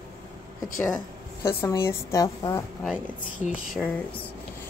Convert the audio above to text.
Put some of your stuff up, right? Your t-shirts.